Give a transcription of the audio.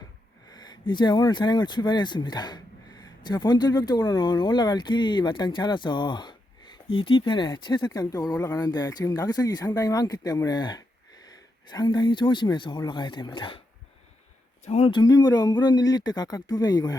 이제 오늘 산행을 출발했습니다. 저 본절벽 쪽으로는 올라갈 길이 마땅치 않아서 이 뒤편에 채석장 쪽으로 올라가는데 지금 낙석이 상당히 많기 때문에 상당히 조심해서 올라가야 됩니다. 자, 오늘 준비물은 물은 1리터 각각 2병이고요.